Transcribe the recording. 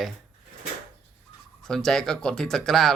สนใจก็กดที่ตะกร้า